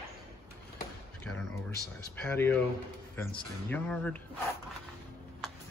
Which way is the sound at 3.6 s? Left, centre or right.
Centre.